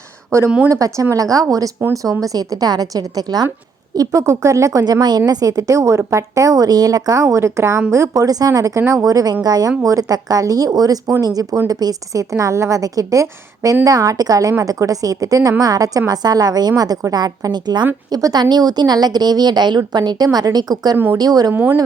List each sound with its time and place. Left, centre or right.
0.3 s a woman's voice: right
3.9 s a woman's voice: right
21.5 s speech: right